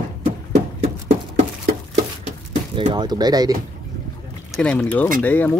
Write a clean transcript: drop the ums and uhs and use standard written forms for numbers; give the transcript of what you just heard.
Rồi Tùng để đây đi. Cái này mình rửa mình để muối.